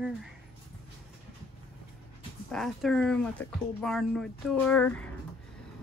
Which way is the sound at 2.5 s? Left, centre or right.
Centre.